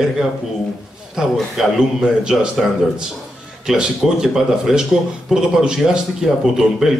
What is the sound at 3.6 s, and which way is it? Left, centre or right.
A man's voice, centre.